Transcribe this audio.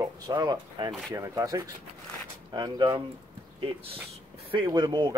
Got for sale at Andy Siena Classics, and it's fitted with a Morgo.